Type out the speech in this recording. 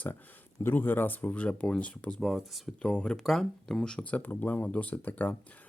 Другий раз ви вже повністю позбавитесь від того грибка, тому що це проблема досить така.